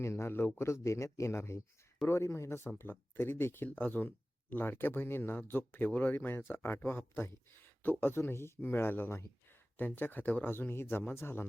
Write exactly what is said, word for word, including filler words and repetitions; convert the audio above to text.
बहिणींना लवकरच देण्यात येणार आहे. फेब्रुवारी महिना संपला तरी देखील अजून लाडक्या बहिणींना जो फेब्रुवारी महिन्याचा आठवा हप्ता आहे तो अजूनही मिळाला नाही, त्यांच्या खात्यावर अजूनही जमा झाला नाही.